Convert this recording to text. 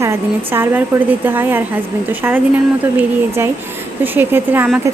সারাদিনে চারবার করে দিতে হয়, আর হাজব্যান্ড তো সারাদিনের মতো বেরিয়ে যায়। তো সেক্ষেত্রে আমাকে